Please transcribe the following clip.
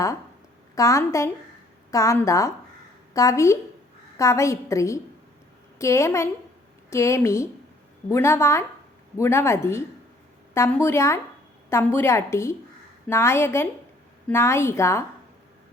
കാന്തൻ, കാന്ത, കവി, കവയിത്രി, കേമൻ, കേമി, ഗുണവാൻ, ഗുണവതി, തമ്പുരാൻ, തമ്പുരാട്ടി, നായകൻ, നായിക.